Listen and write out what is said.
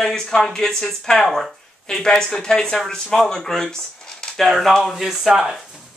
Genghis Khan gets his power. He basically takes over the smaller groups that are not on his side.